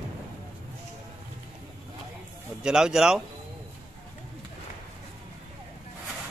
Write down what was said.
और जलाओ जलाओ।